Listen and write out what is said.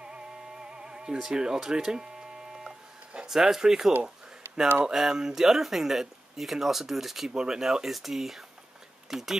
You can see it alternating. So that's pretty cool. Now, the other thing that you can also do with this keyboard right now is the